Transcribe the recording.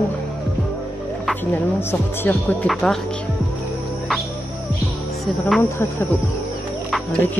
Pour finalement sortir côté parc. C'est vraiment très très beau. Avec